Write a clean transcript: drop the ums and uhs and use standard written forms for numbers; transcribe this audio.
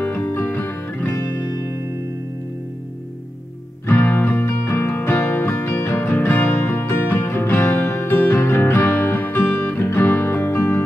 (no speech)